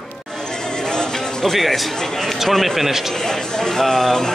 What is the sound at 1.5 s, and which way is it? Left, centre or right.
A man's voice, centre.